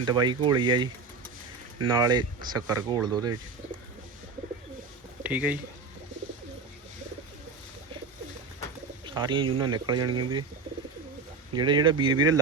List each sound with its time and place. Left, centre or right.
0.0 s speech: centre
2.0 s speech: centre
5.2 s speech: centre
9.0 s speech: centre
11.5 s speech: centre